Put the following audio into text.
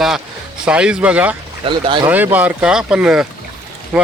Size बघा. हय बारका पण.